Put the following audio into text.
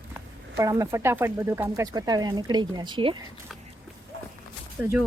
પણ અમે ફટાફટ બધું કામકાજ પતાવીને નીકળી ગયા છીએ. તો જો.